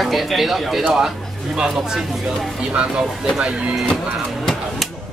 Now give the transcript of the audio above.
幾多話？ 26,200㗎。 26,000，你咪預15,000。